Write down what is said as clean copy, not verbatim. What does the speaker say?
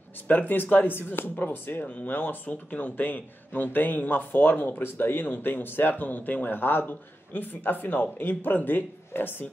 Espero que tenha esclarecido esse assunto para você. Não é um assunto que não tem uma fórmula para isso daí, não tem um certo, não tem um errado. Enfim, afinal, empreender é assim.